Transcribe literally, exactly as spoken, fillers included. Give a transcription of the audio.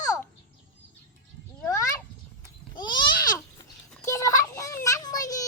รถ นี่ ที่รถน้ำบุรี.